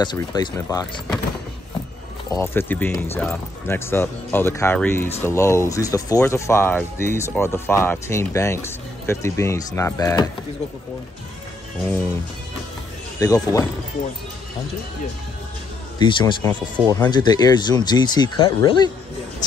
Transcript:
That's a replacement box. All 50 beans, y'all. Next up, oh, the Kyries, the lows. These the fours or fives. These are the five. Team Banks, 50 beans, not bad. These go for 4. Boom. They go for what? 400? Yeah. These joints going for 400. The Air Zoom GT cut, really? Yeah.